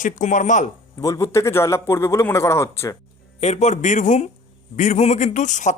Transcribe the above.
কুমার মাল বোলপুর থেকে জয়লাভ করবে বলে মনে করা হচ্ছে। এরপর বীরভূমে কিন্তু